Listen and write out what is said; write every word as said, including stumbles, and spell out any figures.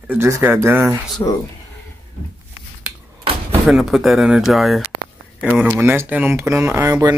It just got done, so I'm finna put that in the dryer. And when, when that's done, I'm gonna put it on the iron board.